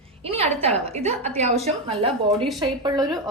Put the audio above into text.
ഇനി അടുത്ത അളവ്, ഇത് അത്യാവശ്യം നല്ല ബോഡി ഷേപ്പുള്ളൊരു